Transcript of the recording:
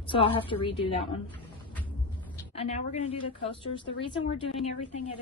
So I'll have to redo that one. And now we're going to do the coasters. The reason we're doing everything at